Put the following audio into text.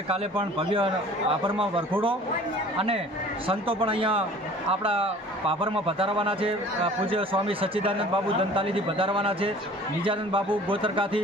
કાલે પણ ભવ્ય ભાભરમાં વરઘોડો અને સંતો પણ અહીંયા આપણા ભાભરમાં પધારવાના છે. પૂજ્ય સ્વામી સચ્ચિદાનંદ બાબુ દંતાલીથી પધારવાના છે, નિજાનંદ બાબુ ગોતરકાથી.